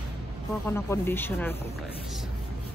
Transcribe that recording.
Kuha ko ng conditioner ko, guys.